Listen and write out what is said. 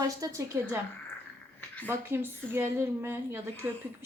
Başta çekeceğim. Bakayım su gelir mi ya da köpük.